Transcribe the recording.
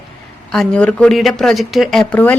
500 കോടിയുടെ project approval.